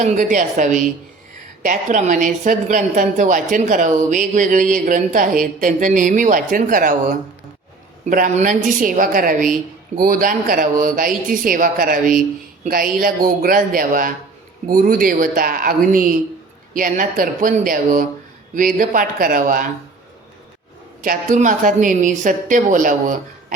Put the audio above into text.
संगती असावी. त्याचप्रमाणे सद्ग्रंथांचं वाचन करावं. वेगवेगळे जे ग्रंथ आहेत त्यांचं नेहमी वाचन करावं. ब्राह्मणांची सेवा करावी, गोदान करावं, गाईची सेवा करावी, गाईला गोग्रास द्यावा, गुरुदेवता, अग्नी यांना तर्पण द्यावं, वेदपाठ करावा. चातुर्मासात नेहमी सत्य बोलावं.